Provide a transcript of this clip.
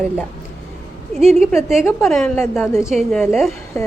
ഇനി എനിക്ക് പ്രത്യേകം പറയാനുള്ളത് എന്താണെന്ന് വെച്ച് കഴിഞ്ഞാൽ,